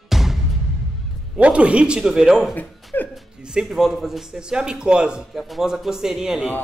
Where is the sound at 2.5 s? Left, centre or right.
Left.